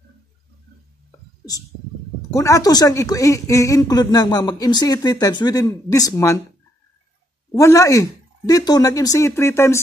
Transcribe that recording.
Kung ato siyang i-include ng mag-MCA 3 times within this month, wala eh. Dito, nag-MCA 3 times.